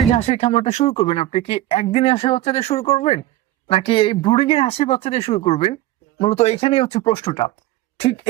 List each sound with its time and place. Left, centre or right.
0.1 s speech: left